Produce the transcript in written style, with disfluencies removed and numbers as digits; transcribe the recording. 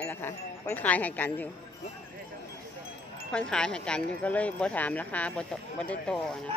ล่ะคะ เพิ่นขายให้กันอยู่ เพิ่นขายให้กันอยู่ ก็เลยบ่ถามราคา บ่ได้ต่อนะ